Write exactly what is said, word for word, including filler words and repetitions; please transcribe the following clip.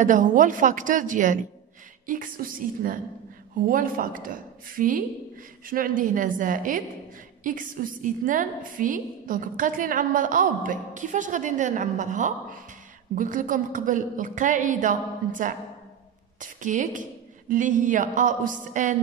هذا هو ال facteur ديالي، x أس اثنان هو ال facteur في شنو عندي هنا؟ زائد x أس اثنان في، donc بقات لي نعمر a و b. كيفاش غادي ندير نعمرها؟ قلت لكم قبل القاعدة نتاع التفكيك اللي هي a أس n.